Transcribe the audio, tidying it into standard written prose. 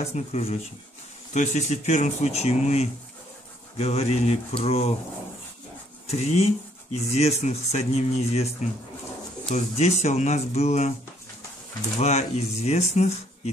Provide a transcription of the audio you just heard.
Красный кружочек. То есть, если в первом случае мы говорили про три известных с одним неизвестным, то здесь у нас было два известных и